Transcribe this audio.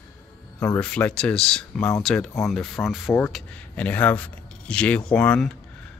Some reflectors mounted on the front fork, and you have Yehuan.